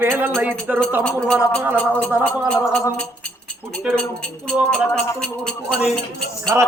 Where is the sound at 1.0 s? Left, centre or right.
Centre.